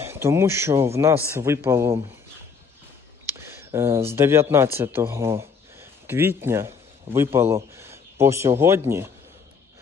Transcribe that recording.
Тому що в нас випало з 19 квітня випало по сьогодні.